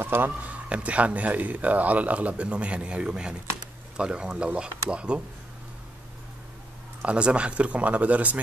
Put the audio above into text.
مثلا امتحان نهائي، على الأغلب انه مهني، هيو مهني طالع هون لو تلاحظوا. أنا زي ما حكيت لكم أنا بدرس.